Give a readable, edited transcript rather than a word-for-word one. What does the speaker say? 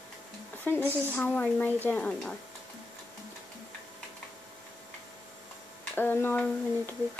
I think this is how I made it. I don't know. No, we need to be.